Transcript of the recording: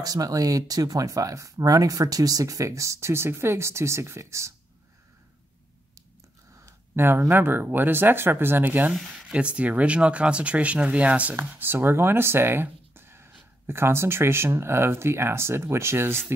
Approximately 2.5, rounding for 2 sig figs, 2 sig figs, 2 sig figs. Now remember, what does X represent again? It's the original concentration of the acid. So we're going to say the concentration of the acid, which is the